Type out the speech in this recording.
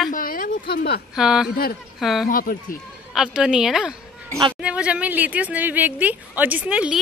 खंबा है ना वो खंबा, हाँ इधर, हाँ वहाँ पर थी। अब तो नहीं है ना। अपने वो जमीन ली थी उसने भी बेच दी, और जिसने ली।